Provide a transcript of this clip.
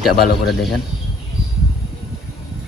এটা ভালো করে দেখেন।